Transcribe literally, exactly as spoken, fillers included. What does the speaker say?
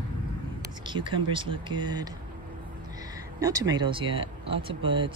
These cucumbers look good. No tomatoes yet. Lots of buds.